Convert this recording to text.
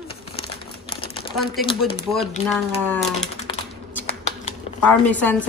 Konting budbod ng parmesan.